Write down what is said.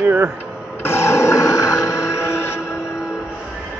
Here.